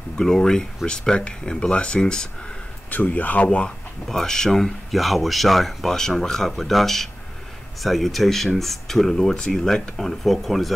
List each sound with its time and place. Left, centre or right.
0.2 s speech: centre
2.9 s speech: left
3.4 s speech: centre